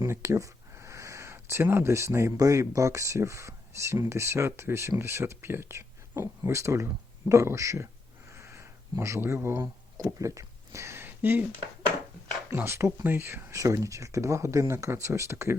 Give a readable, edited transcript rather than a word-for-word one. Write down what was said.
Ціна десь на eBay баксів 70-85. Ну, виставлю дорожче. Можливо, куплять. І наступний, сьогодні тільки два годинника, це ось такий.